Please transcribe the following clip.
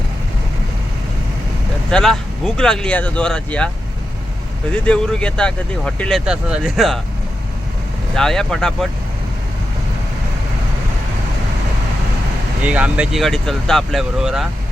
तर चला, भूक लागली आता जोराची. हा कधी देवरुख येता, कधी हॉटेल येता असं झालेला. जाऊया पटापट. एक आंब्याची गाडी चलता आपल्या बरोबर. हा.